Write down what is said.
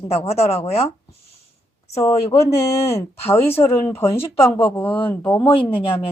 하더라고요. 그래서 이거는 바위솔은 번식 방법은 뭐뭐 있느냐면.